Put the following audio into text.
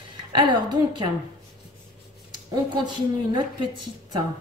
Alors donc, on continue notre petite.